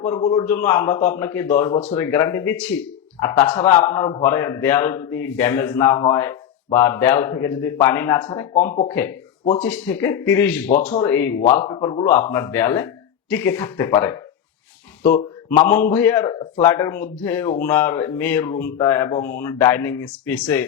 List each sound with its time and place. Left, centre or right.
0.3 s a man's voice: centre
1.7 s speech: left
2.0 s a man's voice: centre
8.7 s speech: left
9.6 s a man's voice: centre
15.0 s a sound: left
15.7 s speech: left
16.0 s a man's voice: centre